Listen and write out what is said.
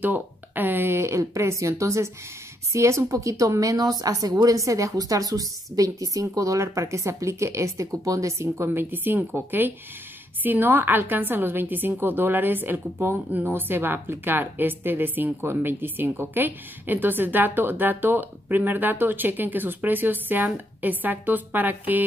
El precio. Entonces, si es un poquito menos, asegúrense de ajustar sus $25 para que se aplique este cupón de 5 en 25, ¿ok? Si no alcanzan los $25, el cupón no se va a aplicar, este de 5 en 25, ¿ok? Entonces, primer dato, chequen que sus precios sean exactos para que